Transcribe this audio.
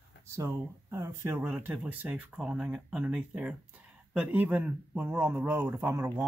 So I feel relatively safe crawling underneath there. But even when we're on the road, if I'm going to